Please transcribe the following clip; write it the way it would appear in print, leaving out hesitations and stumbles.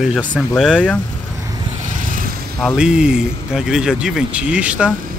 Igreja Assembleia. Ali tem a Igreja Adventista.